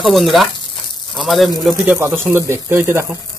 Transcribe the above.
দেখো বন্ধুরা, আমাদের মূলো পিঠে কত সুন্দর দেখতে হয়েছে দেখো।